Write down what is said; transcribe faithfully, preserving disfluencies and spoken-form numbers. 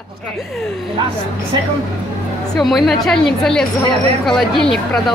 Все, мой начальник залез с головой в холодильник, продал.